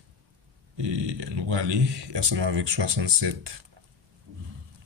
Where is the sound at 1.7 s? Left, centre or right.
Right.